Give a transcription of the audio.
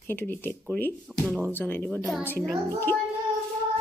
সেইটো ডিটেক্ট কৰি আপোনালোকক জনাই দিব ডাউন চিণ্ড্ৰম নেকি।